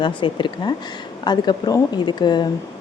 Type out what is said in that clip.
தான் சேர்த்துருக்கேன். அதுக்கப்புறம் இதுக்கு.